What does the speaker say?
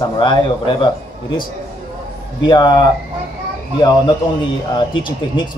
Samurai or whatever it is, we are not only teaching techniques.